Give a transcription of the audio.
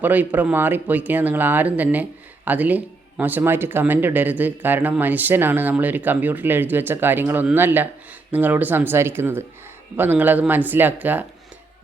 അപ്പുറം ഇപ്പുറം മാറിപ്പോയി കഴിഞ്ഞാൽ നിങ്ങളാരും തന്നെ അതിൽ മോശമായിട്ട് കമന്റ് ഇടരുത്. കാരണം മനുഷ്യനാണ്, നമ്മളൊരു കമ്പ്യൂട്ടറിൽ എഴുതി വെച്ച കാര്യങ്ങളൊന്നുമല്ല നിങ്ങളോട് സംസാരിക്കുന്നത്. അപ്പോൾ നിങ്ങളത് മനസ്സിലാക്കുക.